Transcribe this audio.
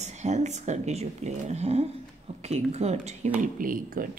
Hales करके जो player हैं, okay good, he will play good.